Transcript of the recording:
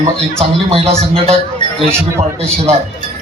एक चांगली महिला संघटक जयश्री पार्टे शेलार.